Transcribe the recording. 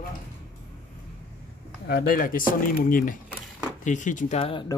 Đây là cái Sony 1000 này. Thì khi chúng ta đấu